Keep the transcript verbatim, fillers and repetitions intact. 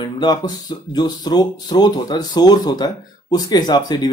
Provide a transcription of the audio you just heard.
मतलब आपको जो स्रोत होता है, सोर्स होता है, उसके हिसाब से।